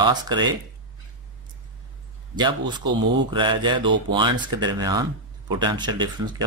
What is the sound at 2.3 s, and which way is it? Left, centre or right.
Speech, centre.